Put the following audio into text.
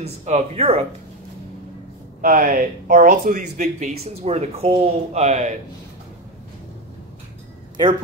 Of Europe are also these big basins where the coal air.